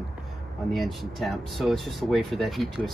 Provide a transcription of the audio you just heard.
on the engine temp. So it's just a way for that heat to